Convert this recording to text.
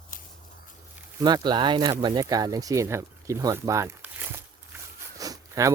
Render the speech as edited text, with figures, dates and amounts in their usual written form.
มักหลายนะครับ บรรยากาศจั่งซี้นะครับ คิดฮอดบ้าน หา